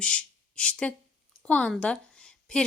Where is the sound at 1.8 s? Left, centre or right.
Centre.